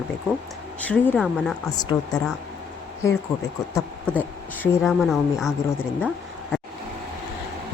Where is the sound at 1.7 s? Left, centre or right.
Centre.